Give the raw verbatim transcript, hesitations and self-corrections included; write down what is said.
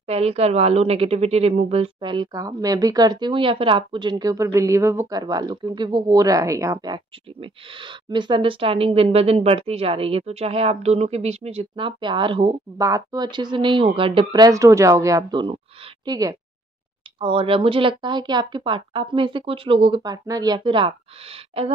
Spell करवा लो, negativity removal spell का। मैं भी करती हूँ या फिर आपको जिनके ऊपर बिलीव है वो करवा लो, क्योंकि वो हो रहा है यहाँ पे एक्चुअली में। मिसअंडरस्टैंडिंग दिन ब दिन बढ़ती जा रही है, तो चाहे आप दोनों के बीच में जितना प्यार हो, बात तो अच्छे से नहीं होगा, डिप्रेस्ड हो जाओगे आप दोनों, ठीक है। और मुझे लगता है कि आपके पार्ट आप में से कुछ लोगों के पार्टनर या फिर आप एज।